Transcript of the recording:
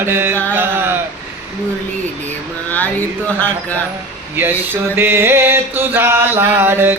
लाडका. मुरलीने मारितो हाका. यशोदे तुझा लाडका.